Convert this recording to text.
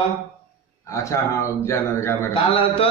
अच्छा हाँ, जाना गाना। ताला तो।